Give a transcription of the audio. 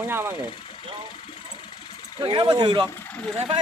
ยาวมากเลย เครื่องนี้มาถือหรอกถือสายไฟ